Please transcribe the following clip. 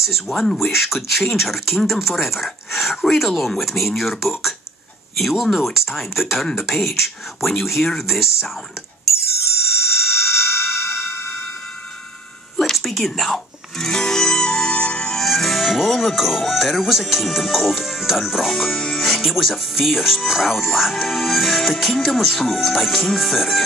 One wish could change her kingdom forever. Read along with me in your book. You will know it's time to turn the page when you hear this sound. Let's begin now. Long ago, there was a kingdom called Dunbroch. It was a fierce, proud land. The kingdom was ruled by King Fergus.